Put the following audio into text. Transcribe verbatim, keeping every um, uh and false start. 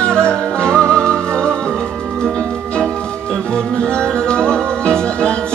It wouldn't hurt at all to answer.